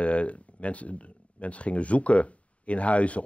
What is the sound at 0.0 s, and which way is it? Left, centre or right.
Speech, left.